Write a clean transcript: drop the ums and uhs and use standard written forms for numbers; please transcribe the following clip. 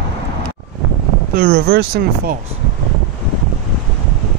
The Reversing Falls.